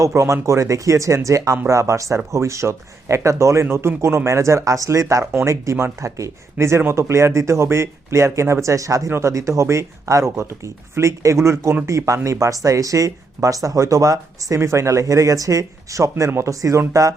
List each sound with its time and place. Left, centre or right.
0.0 s speech: right